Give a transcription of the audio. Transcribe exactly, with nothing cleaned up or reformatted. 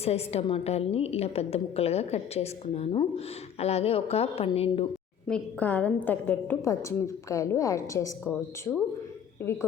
Size టమాటాలని ఇలా పెద్ద ముక్కలుగా కట్ చేసుకున్నాను. అలాగే ఒక పన్నెండు మీకు కారం తగ్గట్టు పచ్చిమిరపకాయలు యాడ్ చేసుకోవచ్చు. ఇవి.